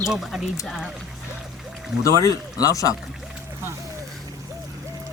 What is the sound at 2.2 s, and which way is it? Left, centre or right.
Speech, left.